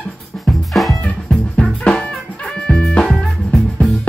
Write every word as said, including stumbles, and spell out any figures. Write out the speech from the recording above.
(no speech)